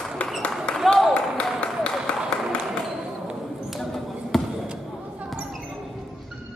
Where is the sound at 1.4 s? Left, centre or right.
Left.